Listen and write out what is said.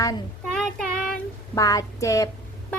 ร ตาจาน บาดเจ็บ